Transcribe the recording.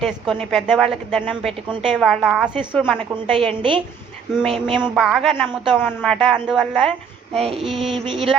పెట్టేసుకొని పెద్దవాళ్ళకి దండం పెట్టుకుంటే వాళ్ళ ఆశీస్సులు మనకు ఉంటాయండి. మేము బాగా నమ్ముతాం అన్నమాట. అందువల్ల ఇలా.